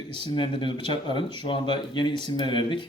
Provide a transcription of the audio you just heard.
İsimlendirdiğimiz bıçakların şu anda yeni isimler verdik.